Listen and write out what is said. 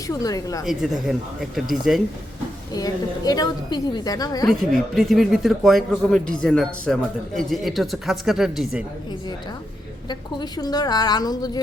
সুন্দর এগুলা। এই যে দেখেন একটা ডিজাইন। এই একটা, এটাও তো পৃথিবী, তাই না ভাইয়া? পৃথিবীর ভিতরে কয়েক রকমের ডিজাইন আছে আমাদের। এই যে এটা হচ্ছে খাঁজকাটার ডিজাইন। এই যে এটা, এটা খুবই সুন্দর। আর আনন্দ।